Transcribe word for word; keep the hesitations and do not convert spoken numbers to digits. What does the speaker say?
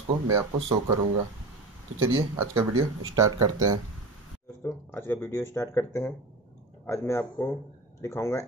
को मैं आपको शो करूंगा। तो चलिए आज का वीडियो स्टार्ट करते हैं। दोस्तों आज का वीडियो स्टार्ट करते हैं। आज मैं आपको दिखाऊंगा।